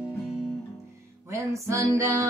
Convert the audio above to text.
When sundown.